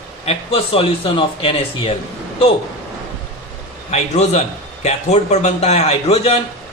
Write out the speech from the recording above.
Aqueous solution of NaCl। तो hydrogen cathode पर बनता है हाइड्रोजन।